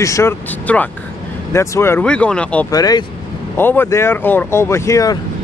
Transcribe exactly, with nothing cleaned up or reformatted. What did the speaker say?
T-shirt truck. That's where we're gonna operate. Over there or over here.